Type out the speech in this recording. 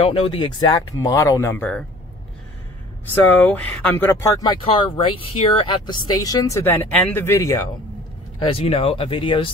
Don't know the exact model number. So I'm going to park my car right here at the station to then end the video. As you know, a video's